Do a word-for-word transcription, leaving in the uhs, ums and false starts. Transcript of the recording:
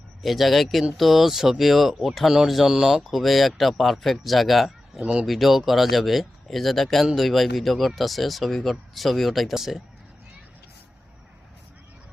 এই জায়গায় কিন্তু ছবি ওঠানোর জন্য খুবই একটা পারফেক্ট জায়গা এবং ভিডিও করা যাবে। এই যে দেখেন দুই ভাই ভিডিও করতেছে, ছবি ছবি উঠাইতেছে।